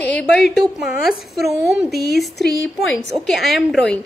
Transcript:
Able to pass from these 3 points. Okay, I am drawing.